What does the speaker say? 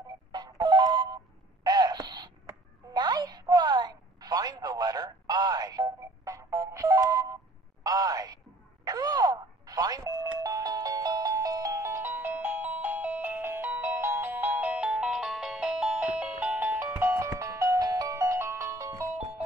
S. Nice one. Find the letter I. I. Cool. Find.